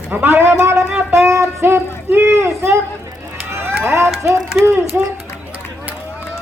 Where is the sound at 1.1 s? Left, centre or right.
Right.